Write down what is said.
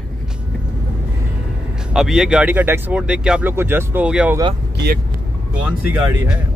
अब ये गाड़ी का डैशबोर्ड देख के आप लोग को जस्ट तो हो गया होगा कि ये कौन सी गाड़ी है।